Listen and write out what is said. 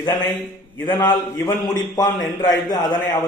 இதனால் இவன் முடிப்பான் என்றாய்ந்து அதனை அவன்.